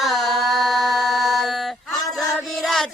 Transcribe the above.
हात.